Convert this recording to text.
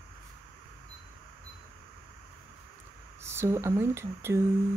So I'm going to do